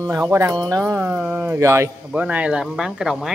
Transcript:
không có đăng nó rồi. Bữa nay là em bán cái đầu máy.